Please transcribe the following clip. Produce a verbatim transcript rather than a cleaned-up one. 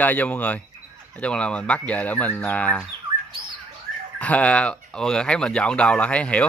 Chơi vô mọi người. Nói chung là mình bắt về để mình à, mọi người thấy mình dọn đồ là thấy hiểu.